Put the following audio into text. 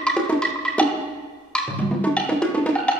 (no speech)